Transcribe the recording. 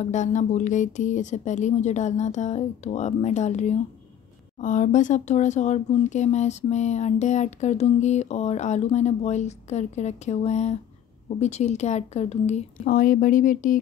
डालना भूल गई थी, इससे पहले ही मुझे डालना था, तो अब मैं डाल रही हूँ। और बस अब थोड़ा सा और भून के मैं इसमें अंडे ऐड कर दूँगी और आलू मैंने बॉईल करके रखे हुए हैं वो भी छील के ऐड कर दूँगी। और ये बड़ी बेटी।